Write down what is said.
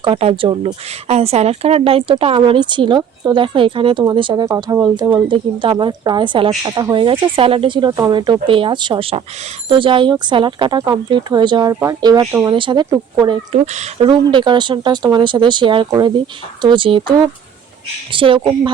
কাটার জন্য। আর স্যালাড কাটার দায়িত্বটা আমারই ছিল। তো দেখো, এখানে তোমাদের সাথে কথা বলতে বলতে কিন্তু আমার প্রায় স্যালাড কাটা হয়ে গেছে। স্যালাডে ছিল টমেটো, পেঁয়াজ, শসা। তো যাই হোক, স্যালাড কাটা কমপ্লিট হয়ে যাওয়ার পর এবার তোমাদের সাথে টুক করে একটু রুম ডেকোরেশনটা তোমাদের সাথে শেয়ার করে দিই। তো যেহেতু সেরকম।